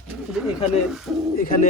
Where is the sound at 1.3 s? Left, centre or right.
Left.